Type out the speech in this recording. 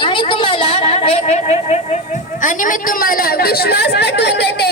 आणि मी तुम्हाला विश्वास पटवून देते.